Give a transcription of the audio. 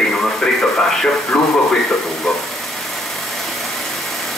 In uno stretto fascio lungo questo tubo.